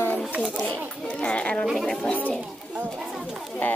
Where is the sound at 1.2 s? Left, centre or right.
Left.